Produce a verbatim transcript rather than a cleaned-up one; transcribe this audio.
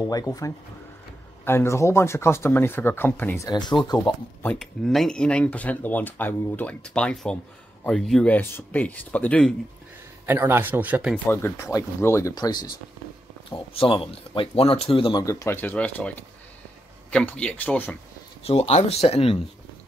Lego thing. And there's a whole bunch of custom minifigure companies, and it's really cool, but like ninety-nine percent of the ones I would like to buy from are U S based, but they do international shipping for good, like really good prices. Well, some of them do. Like one or two of them are good prices, the rest are like complete extortion. So I was sitting